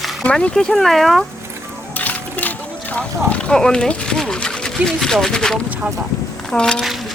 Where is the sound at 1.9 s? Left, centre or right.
Left.